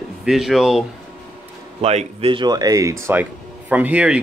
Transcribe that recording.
Visual aids. Like from here, you